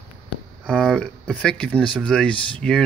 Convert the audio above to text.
Effectiveness of these units.